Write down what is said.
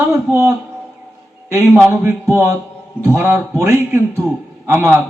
ইসলামের পথ, এই মানবিক পথ ধরার পরেই কিন্তু আমার।